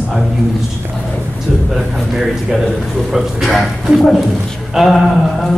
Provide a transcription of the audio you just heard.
I've used that I've kind of married together to approach the craft. Good question.